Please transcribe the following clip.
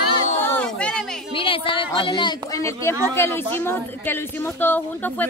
Espéreme. Mire, ¿sabe cuál es en el tiempo que lo hicimos todos juntos fue